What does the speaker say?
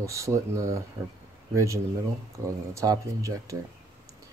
Little slit in the or ridge in the middle goes on the top of the injector.